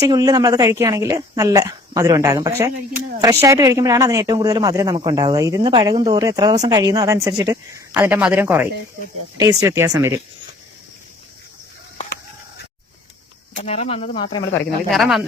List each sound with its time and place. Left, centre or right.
0.0 s speech: centre
13.7 s speech: left
14.8 s speech: centre